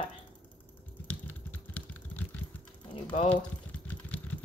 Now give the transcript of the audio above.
Do both.